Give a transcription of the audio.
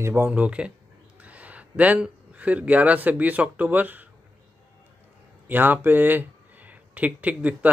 Bound होके। Then फिर 11 से 20 अक्टूबर यहाँ पे ठीक ठीक दिखता।